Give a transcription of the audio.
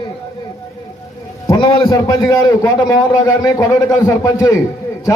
పొన్నవల్లి సర్పంచ్ గారు కోట మోహన్ రావు గారిని, కొడవటికల్ సర్పంచ్.